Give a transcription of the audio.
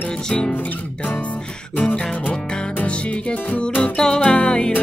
る人民ダンス。歌も楽しげくるとはいる。